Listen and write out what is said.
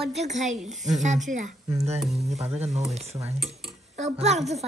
我就可以下去了。嗯，对，你把这个挪威吃完。我不想吃。